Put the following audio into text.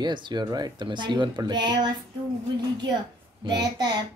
Yes, you are right. તમે C1 પણ બે લખ્યું. વસ્તુ ભૂલી ગયો. બે.